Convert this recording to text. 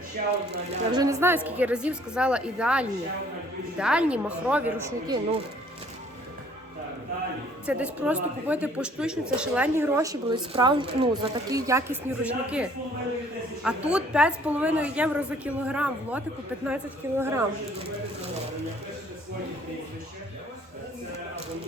Я вже не знаю, скільки разів сказала ідеальні. Ідеальні махрові рушники. Ну. Це десь просто купити поштучно, це шалені гроші були справ, ну, за такі якісні рушники. А тут 5,5 євро за кілограм, в лотику 15 кілограм.